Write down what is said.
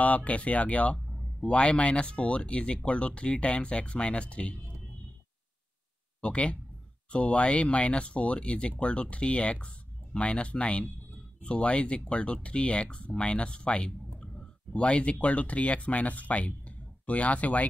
कैसे आ गया? Y minus 4 is equal to 3 times x minus 3। Okay, so y minus 4 is equal to 3x minus 9, so y is equal to 3x minus 5, y is equal to 3x minus 5। तो यहाँ से y।